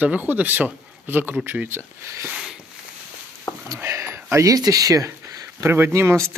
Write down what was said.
Виходить, все, закручується. А є ще приводні мости.